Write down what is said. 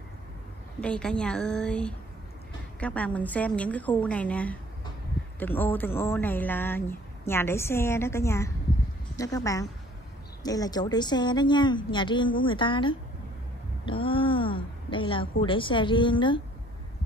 Đây cả nhà ơi, các bạn mình xem những cái khu này nè. Từng ô từng ô này là nhà để xe đó cả nhà. Đó các bạn. Đây là chỗ để xe đó nha, nhà riêng của người ta đó. Đó, đây là khu để xe riêng đó.